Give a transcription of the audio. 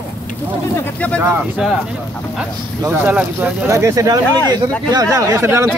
Bisa. Nggak usah lah, gitu aja. Nah, geser dalam lagi. Jal, geser dalam.